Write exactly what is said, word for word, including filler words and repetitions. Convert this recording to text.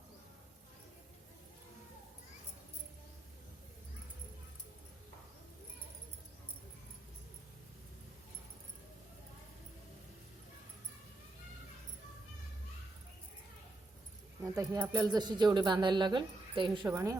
आता हे आपल्याला जशी जेवढी बांधायला लागेल त्या हिशोबाने.